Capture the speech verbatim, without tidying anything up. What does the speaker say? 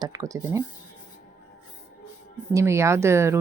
ತಟ್ಕೋತಿದ್ದೀನಿ. ನಿಮಗೆ ಯಾವುದು.